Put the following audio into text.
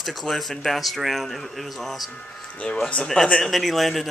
The cliff and bounced around. It was awesome. It was. And then he landed.